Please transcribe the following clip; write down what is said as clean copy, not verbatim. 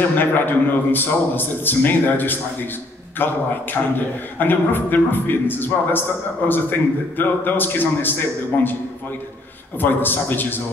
Never had Novum Soul. To me, they're just like these godlike kind of, and the ruffians as well. That was a thing that those kids on the estate were the ones you avoided. Avoid the savages.